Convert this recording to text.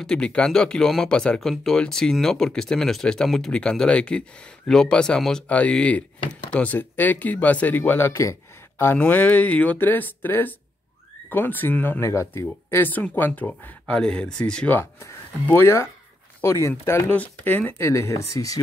Multiplicando, aquí lo vamos a pasar con todo el signo, porque este menos 3 está multiplicando a la x, lo pasamos a dividir. Entonces, x va a ser igual a ¿qué? A 9 dividido 3, 3 con signo negativo. Esto en cuanto al ejercicio A. Voy a orientarlos en el ejercicio.